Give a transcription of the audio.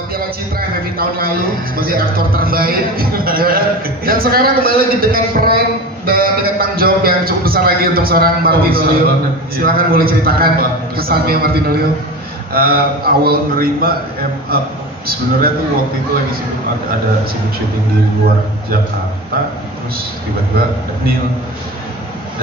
Piala Citra FFI tahun lalu sebagai aktor terbaik, ya. Dan sekarang kembali lagi dengan peran dan dengan tanggung jawab yang cukup besar lagi untuk seorang Marthino Lio. Banget, iya. Silakan boleh ceritakan kesannya Marthino Lio. Awal nerima sebenarnya tuh waktu itu lagi sibuk, ada sibuk syuting di luar Jakarta, terus tiba-tiba Daniel.